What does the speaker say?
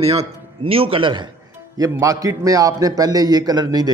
नया new colour है। ये मार्केट में आपने पहले ये कलर नहीं देखा।